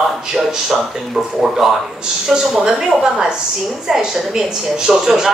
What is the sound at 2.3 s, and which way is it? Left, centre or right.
Speech, centre.